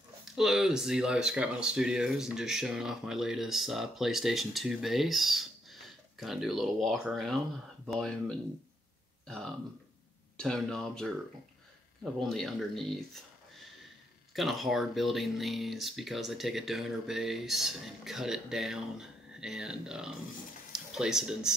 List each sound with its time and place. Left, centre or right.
0.2 s speech: centre
10.3 s speech: centre
14.3 s speech: centre